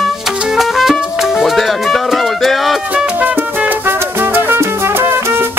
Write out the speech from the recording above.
Voltea, guitarra, voltea.